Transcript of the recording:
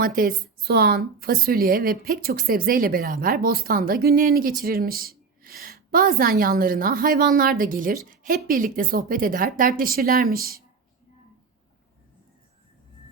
Domates, soğan, fasulye ve pek çok sebzeyle beraber bostanda günlerini geçirirmiş. Bazen yanlarına hayvanlar da gelir, hep birlikte sohbet eder, dertleşirlermiş.